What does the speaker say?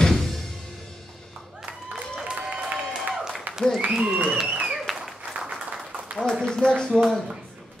Thank you. All right, this next one.